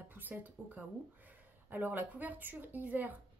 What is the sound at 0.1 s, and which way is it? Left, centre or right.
A woman's voice, right.